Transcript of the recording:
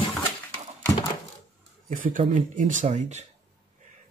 If we come inside,